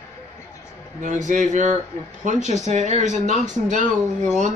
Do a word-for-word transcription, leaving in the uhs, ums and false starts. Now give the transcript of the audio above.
Now Xavier punches to Aries and knocks him down with one.